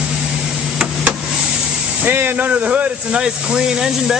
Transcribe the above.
And under the hood, it's a nice clean engine bay.